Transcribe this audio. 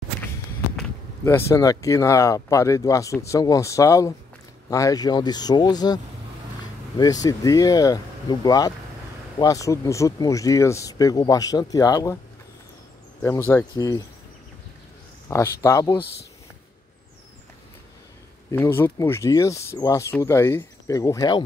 Descendo aqui na parede do açude São Gonçalo, na região de Sousa, nesse dia nublado. O açude nos últimos dias pegou bastante água. Temos aqui as tábuas. E nos últimos dias o açude aí pegou realmente.